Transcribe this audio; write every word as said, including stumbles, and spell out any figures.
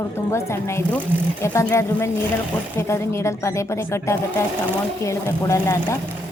ತುಂಬ ಸಣ್ಣ ಇದ್ದರು. ಯಾಕಂದರೆ ಅದ್ರ ಮೇಲೆ ನೀಡಲ್ ಕೊಡಿಸ್ಬೇಕಾದ್ರೆ ನೀಡಲ್ ಪದೇ ಪದೇ ಕಟ್ಟಾಗುತ್ತೆ, ಅಷ್ಟು ಅಮೌಂಟ್ ಕೇಳಿದ್ರೆ ಕೊಡಲ್ಲ ಅಂತ.